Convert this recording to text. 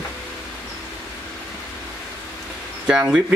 Trang VIP.